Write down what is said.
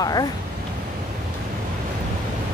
Are.